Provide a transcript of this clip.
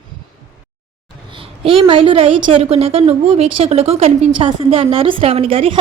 ఈ మైలురాయి చేరుకున్నాక నువ్వు వీక్షకులకు కనిపించాల్సిందే అన్నారు శ్రావణి గారి.